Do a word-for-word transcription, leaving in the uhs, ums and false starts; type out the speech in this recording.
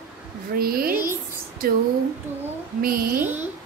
Reads to to me.